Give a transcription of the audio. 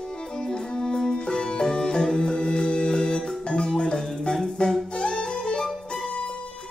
هو المنفى.